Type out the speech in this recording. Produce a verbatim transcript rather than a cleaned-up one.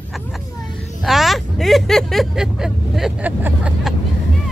Ha?